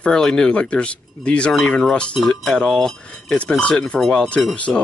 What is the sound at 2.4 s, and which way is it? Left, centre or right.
Cutlery, centre.